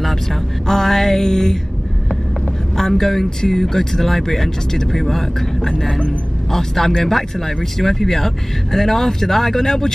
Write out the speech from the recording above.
Labs now. I am going to go to the library and just do the pre-work, and then after that I'm going back to the library to do my PBL, and then after that I got netball.